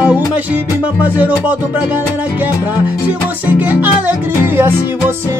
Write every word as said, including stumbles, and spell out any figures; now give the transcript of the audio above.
O mexe bimba fazer o botão pra galera quebrar. Se você quer alegria, se você